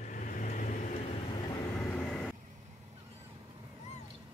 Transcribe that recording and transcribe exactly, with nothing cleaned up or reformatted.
(no speech)